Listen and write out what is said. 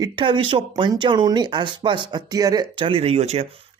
2895ની આસપાસ અત્યારે ચાલી રહ્યો છે.